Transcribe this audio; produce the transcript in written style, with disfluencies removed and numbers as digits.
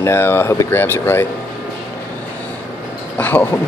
No, I hope it grabs it right. Oh.